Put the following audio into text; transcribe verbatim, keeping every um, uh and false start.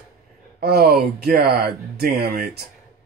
Oh, god damn it.